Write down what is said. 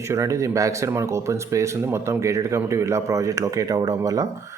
చూడండి, దీని back side మనకు ఓపెన్ స్పేస్ ఉంది. మొత్తం gated community villa project locate అవ్వడం వల్ల.